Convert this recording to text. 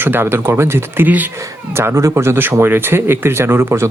আবেদন করবেন, যেহেতু 30 জানুয়ারি পর্যন্ত সময় রয়েছে, 31 জানুয়ারি পর্যন্ত।